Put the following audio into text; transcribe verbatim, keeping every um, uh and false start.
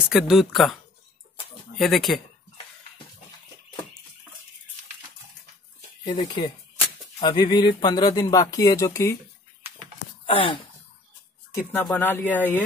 इसके दूध का। ये देखिए, ये देखिए अभी भी पंद्रह दिन बाकी है, जो कि कितना बना लिया है ये।